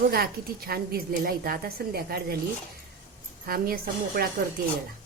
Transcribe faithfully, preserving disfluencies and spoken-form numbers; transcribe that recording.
बघा किती छान भिजलेला इथं. आता संध्याकाळ झाली, हा मी असा मोकळा करते याला.